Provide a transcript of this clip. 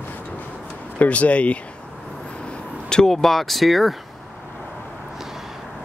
There's a toolbox here.